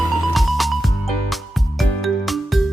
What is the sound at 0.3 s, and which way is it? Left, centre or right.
Music, centre.